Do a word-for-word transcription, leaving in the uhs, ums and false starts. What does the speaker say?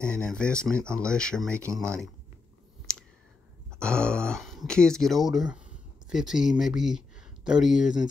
an investment unless you're making money. Uh, kids get older, fifteen, maybe thirty years in,